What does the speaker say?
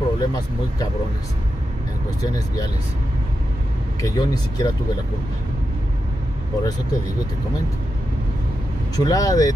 Problemas muy cabrones en cuestiones viales, que yo ni siquiera tuve la culpa. Por eso te digo y te comento. Chulada de